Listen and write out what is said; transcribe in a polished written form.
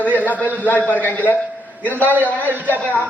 எல்லா பேரும் விழா இருக்காங்களே. இருந்தாலும் எவனா இழுச்சா.